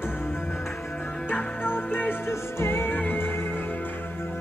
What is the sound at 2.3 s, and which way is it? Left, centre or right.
Music, left.